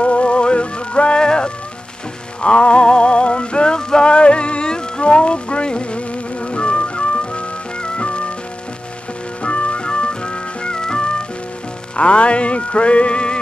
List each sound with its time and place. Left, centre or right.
0.0 s music: left
9.4 s music: left
12.0 s music: left